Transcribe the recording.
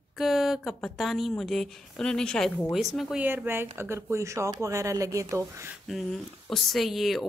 का पता नहीं मुझे, उन्होंने शायद हो इसमें कोई एयर बैग, अगर कोई शॉक वगैरह लगे तो उससे ये।